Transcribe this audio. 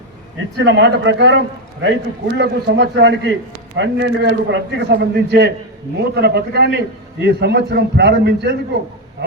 ఇచ్చిన మాట ప్రకారం రైతు కూలీలకు సంవత్సరానికి 12,000 రూపాయల అద్దెకు సంబంధించే నూతన పథకాన్ని ఈ సంవత్సరం ప్రారంభించేందుకు.